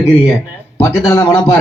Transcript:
இருக்கிறீங்க. பக்கத்துல தான் மணப்பாறை.